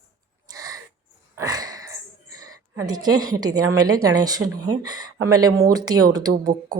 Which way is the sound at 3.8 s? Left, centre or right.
Right.